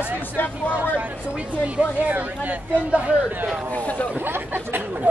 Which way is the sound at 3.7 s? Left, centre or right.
Left.